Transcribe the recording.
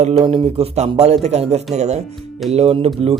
లోని మీకు స్తంభాలు అయితే కనిపిస్తున్నాయి కదా, yellow and blue.